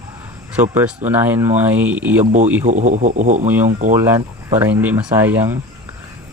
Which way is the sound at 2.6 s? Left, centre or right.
Right.